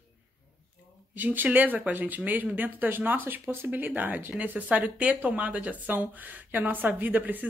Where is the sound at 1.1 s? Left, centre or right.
Right.